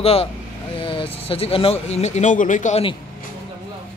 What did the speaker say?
ꯁꯖꯤꯛ ꯏꯅꯧꯒ ꯂꯣꯏ ꯀꯛꯑꯅꯤ꯫